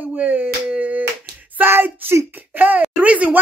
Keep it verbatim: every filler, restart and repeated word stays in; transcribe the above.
Side chick. Hey, the reason why.